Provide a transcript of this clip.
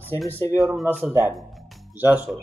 Seni seviyorum nasıl derdin? Güzel soru.